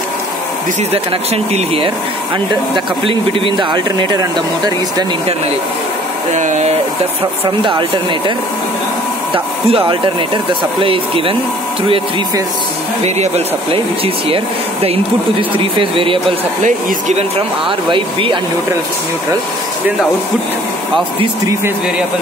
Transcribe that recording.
This is the connection till here, and the coupling between the alternator and the motor is done internally. From the alternator to the alternator, the supply is given through a three-phase variable supply, which is here. The input to this three-phase variable supply is given from R, Y, B and neutral. Then the output of this three-phase variable